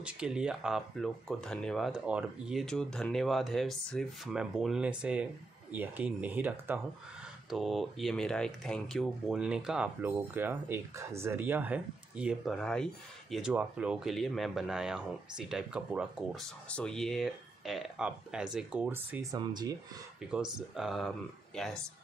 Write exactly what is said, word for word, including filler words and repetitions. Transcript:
के लिए आप लोग को धन्यवाद। और ये जो धन्यवाद है सिर्फ मैं बोलने से यकीन नहीं रखता हूँ, तो ये मेरा एक thank you बोलने का आप लोगों का एक ज़रिया है। ये पढ़ाई, ये जो आप लोगों के लिए मैं बनाया हूँ सी टाइप का पूरा कोर्स, सो ये आप as a course ही समझिए, because as.